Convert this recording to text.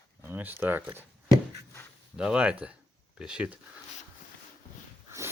Ось так от. Давайте, пишіть.